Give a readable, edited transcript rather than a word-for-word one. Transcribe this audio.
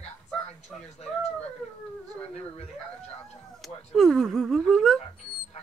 Got signed 2 years later to a record deal, so I never really had a job job. Woo, woo, woo, woo, woo, woo.